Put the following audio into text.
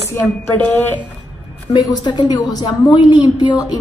Siempre me gusta que el dibujo sea muy limpio y